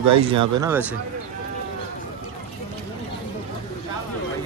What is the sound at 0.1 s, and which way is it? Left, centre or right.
Speech, centre.